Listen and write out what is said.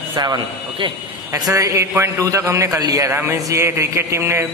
7। Okay, exercise 8.2 तक हमने कर लिया था। मीन्स ये क्रिकेट टीम ने।